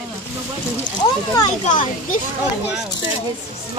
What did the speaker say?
Oh my God, this one is cool.